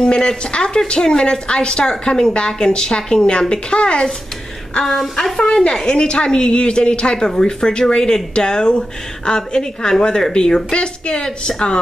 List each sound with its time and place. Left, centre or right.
0.0 s speech: left
5.8 s speech: left